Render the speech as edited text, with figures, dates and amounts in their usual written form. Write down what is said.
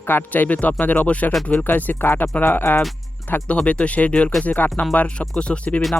Card চাইবে। তো আপনাদের অবশ্যই একটা dual currency card আপনারা থাকতে হবে। তো সেই dual currency card number সব কিছু সিপিবি।